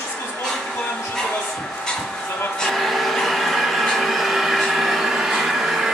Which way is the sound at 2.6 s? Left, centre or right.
Centre.